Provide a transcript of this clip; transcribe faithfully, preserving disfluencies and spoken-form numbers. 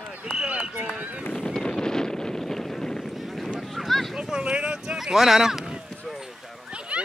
Good job, goalie. Go for it, Lena. Come on, Anna.